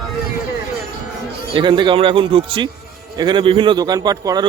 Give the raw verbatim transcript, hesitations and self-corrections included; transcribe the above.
এখান থেকে আমরা এখন ঢুকছি। এখানে বিভিন্ন দোকানপাট করা।